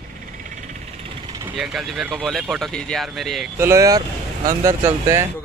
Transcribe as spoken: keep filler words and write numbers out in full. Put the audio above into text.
ये अंकल जी मेरे को बोले फोटो खींच यार मेरी एक। चलो यार अंदर चलते हैं।